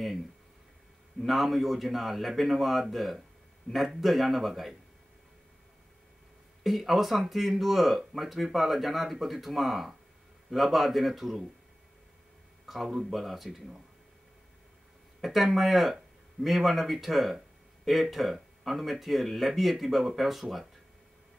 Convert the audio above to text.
නාම යෝජනා ලැබෙනවාද නැද්ද යන වගයි. එහි අවසන් තීන්දුව මෛත්‍රීපාල ජනාධිපතිතුමා ලබා දෙනතුරු කවුරුත් බලා සිටිනවා. ඇතැම් අය මේ වන විට එයට අනුමැතිය ලැබී ඇති බව පැවසුවත්.